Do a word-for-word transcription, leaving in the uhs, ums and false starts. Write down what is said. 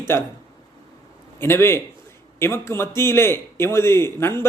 எனவே எமக்கு மத்தியிலே எமது நண்பர்.